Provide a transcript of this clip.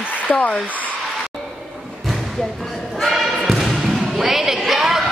Stars. Way to go,